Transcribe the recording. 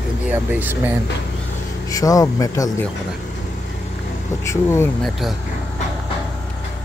দিয়া বেসমেন্ট সব মেটাল দিয়ে করা, প্রচুর মেটাল।